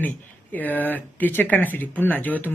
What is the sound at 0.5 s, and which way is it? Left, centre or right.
Speech, left.